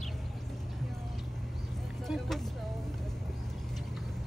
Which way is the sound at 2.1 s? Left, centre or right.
Centre.